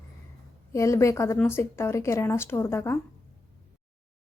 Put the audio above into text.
ಎಲ್ಲಿ ಬೇಕಾದ್ರೂ ಸಿಗ್ತಾವ್ರಿ ಕಿರಾಣ ಸ್ಟೋರ್ದಾಗ.